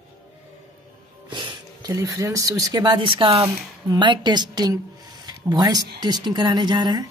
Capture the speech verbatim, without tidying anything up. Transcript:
चलिए फ्रेंड्स, उसके बाद इसका mic testing, voice testing कराने जा रहे हैं।